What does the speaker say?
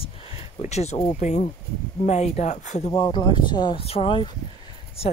which has all been made up for the wildlife to thrive. So.